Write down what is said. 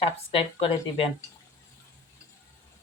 Subscribe করে দিবেন।